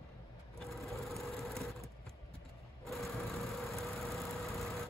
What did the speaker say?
(no speech)